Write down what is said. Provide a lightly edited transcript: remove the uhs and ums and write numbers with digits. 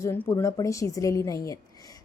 अजून पूर्णपणे शिजलेली नाही आहेत.